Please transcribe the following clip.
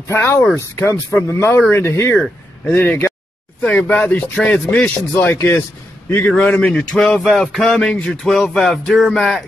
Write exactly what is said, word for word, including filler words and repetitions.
Powers comes from the motor into here, and then it goes. The thing about these transmissions like this, you can run them in your twelve valve Cummins, your twelve valve Duramax.